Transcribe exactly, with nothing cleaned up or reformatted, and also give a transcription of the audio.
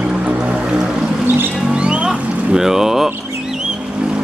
Yuk.